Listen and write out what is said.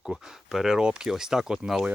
Переробки. Ось так от налили.